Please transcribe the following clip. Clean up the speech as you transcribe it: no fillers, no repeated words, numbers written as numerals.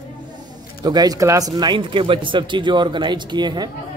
तो guys class 9th के बच्चे सब चीज़ जो ऑर्गेनाइज किए हैं।